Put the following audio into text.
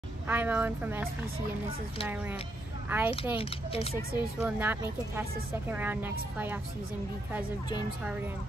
Hi, I'm Owen from SBC, and this is my rant. I think the Sixers will not make it past the second round next playoff season because of James Harden.